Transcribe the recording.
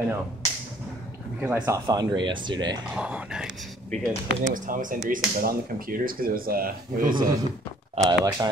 I know? Because I saw Fondre yesterday. Oh, nice. Because his name was Thomas Andresen, but on the computers, because it was a electronic.